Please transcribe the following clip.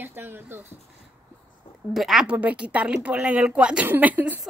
Ya está en el 2. Ah, pues ve quitarle y ponle en el 4, menso.